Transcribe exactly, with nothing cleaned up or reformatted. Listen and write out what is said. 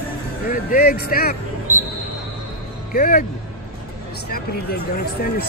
Good, dig, step. Good. Steppity dig, don't extend your